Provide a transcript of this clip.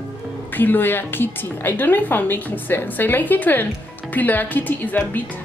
Pillow ya kiti. I don't know if I'm making sense. I like it when pillow ya kiti is a bit